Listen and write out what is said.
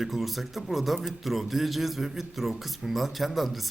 Olursak da burada withdraw diyeceğiz ve withdraw kısmından kendi adresimizi